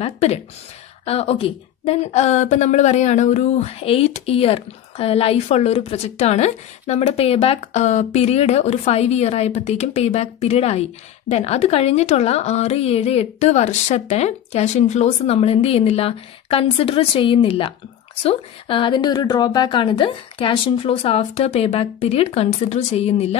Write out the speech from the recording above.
Back period. Okay, then ഇപ്പം നമ്മൾ പറയുകയാണ് ഒരു 8 ഇയർ ലൈഫുള്ള ഒരു പ്രൊജക്റ്റാണ്. നമ്മുടെ pay back period ഒരു 5 ഇയർ ആയപ്പോഴത്തേക്കും pay back period ആയി. Then അത് കഴിഞ്ഞിട്ടുള്ള 6, 7, 8 വർഷത്തെ ക്യാഷ് ഇൻഫ്ലോസ് നമ്മൾ എന്ത് ചെയ്യുന്നില്ല, കൺസിഡർ ചെയ്യുന്നില്ല. സോ അതിന്റെ ഒരു ഡ്രോബാക്ക് ആണിത്, cash inflows after pay back period consider ചെയ്യുന്നില്ല.